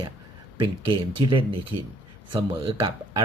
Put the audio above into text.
เป็นเกมที่เล่นในถิ่นเสมอกับ